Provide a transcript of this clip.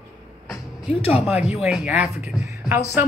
You talking about you ain't African. How some